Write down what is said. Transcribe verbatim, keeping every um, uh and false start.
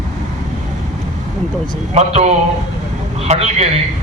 ಮತ್ತು ಹಡಲ್ಗೇರಿ.